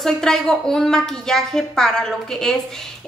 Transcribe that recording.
Hoy traigo un maquillaje para lo que es